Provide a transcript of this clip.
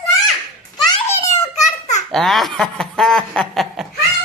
काय व्हिडिओ काढता?